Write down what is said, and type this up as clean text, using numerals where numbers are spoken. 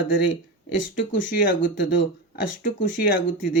ಆದರೆ ಎಷ್ಟು ಖುಷಿಯಾಗುತ್ತದೋ ಅಷ್ಟು ಖುಷಿಯಾಗುತ್ತಿದೆ.